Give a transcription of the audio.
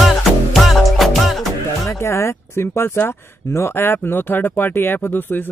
करना क्या है, सिंपल सा, no app no third party app है दोस्तों।